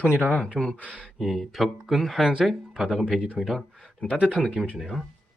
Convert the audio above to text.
톤이라 좀 이 벽은 하얀색, 바닥은 베이지 톤이라 좀 따뜻한 느낌을 주네요.